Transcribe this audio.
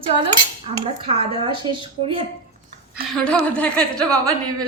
চলো আমরা খাওয়া দাওয়া শেষ করি। ওটা আবার দেখা, যেটা বাবা নেবে।